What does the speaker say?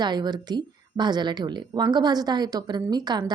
जाळीवरती भाजायला ठेवले. वांगं भाजत आहे तोपर्यंत मी कांदा.